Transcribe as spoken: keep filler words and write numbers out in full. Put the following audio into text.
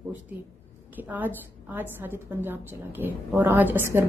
पूछती कि आज आज साजिद पंजाब चला गया और आज असगर।